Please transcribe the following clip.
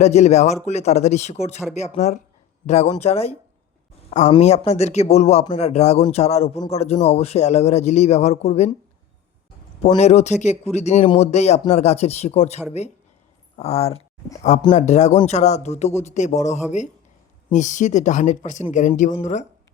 Jail ব্যবহার করলে তাড়াতাড়ি শিকড় ছাড়বে আপনার ড্রাগন চারাই। আমি আপনাদেরকে বলবো, আপনারা ড্রাগন চারা রোপণ করার জন্য অবশ্যই অ্যালোভেরা জেলই ব্যবহার করবেন। 15 থেকে 20 দিনের মধ্যেই আপনার গাছের শিকড় ছাড়বে আর আপনার ড্রাগন চারা দ্রুত গতিতে বড় হবে, নিশ্চিত, এটা 100% গ্যারেন্টি বন্ধুরা।